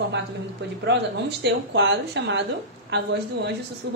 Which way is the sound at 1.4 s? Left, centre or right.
Right.